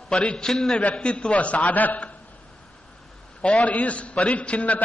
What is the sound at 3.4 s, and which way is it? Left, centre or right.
A man's voice, left.